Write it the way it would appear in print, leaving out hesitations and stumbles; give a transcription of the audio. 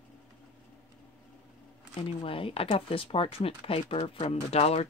Anyway, I got this parchment paper from the Dollar